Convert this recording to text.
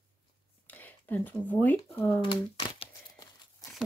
Pentru voi. Să